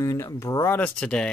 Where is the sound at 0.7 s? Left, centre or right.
Left.